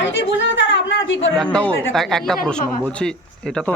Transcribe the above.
যদি বুঝেন তাহলে আপনারা কি করবেন? ডাক্তারবাবু, একটা প্রশ্ন বলছি, এটা তো।